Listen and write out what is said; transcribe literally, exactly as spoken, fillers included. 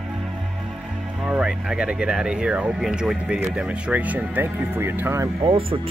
All right, I gotta get out of here. I hope you enjoyed the video demonstration. Thank you for your time. Also,